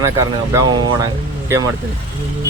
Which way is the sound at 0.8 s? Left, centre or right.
Centre.